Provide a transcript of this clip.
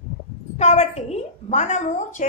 కాబట్టి మనము.